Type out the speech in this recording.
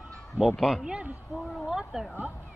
More pa. Yeah, it's puro water, oh.